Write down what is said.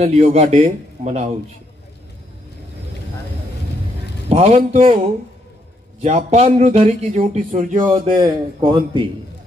Yoga day ମନା ହଉଛି। ଭାବନ୍ତୁ, ଜାପାନରୁ ଧରିକି ଯୋଉଠି ସୂର୍ଯ୍ୟୋଦୟ କହନ୍ତି।